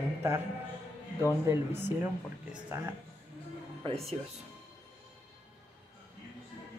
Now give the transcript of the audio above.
Preguntar dónde lo hicieron porque está precioso.